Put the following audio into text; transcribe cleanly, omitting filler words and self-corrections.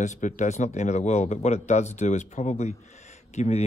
But it's not the end of the world. But what it does do is probably give me the